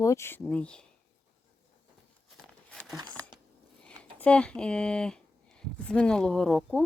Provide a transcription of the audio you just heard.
Молочний. Ось. Це з минулого року.